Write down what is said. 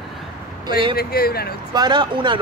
Por el precio de una noche. Para una